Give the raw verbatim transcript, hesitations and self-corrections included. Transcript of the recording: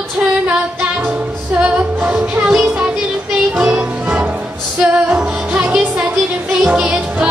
Turn up that, so at least I didn't fake it. So I guess I didn't make it.